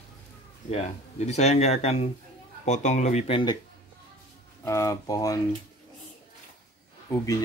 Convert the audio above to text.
Ya, jadi saya nggak akan potong lebih pendek pohon ubinya.